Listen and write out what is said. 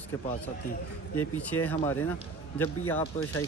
के पास आते हैं। ये पीछे हमारे ना, जब भी आप शाही।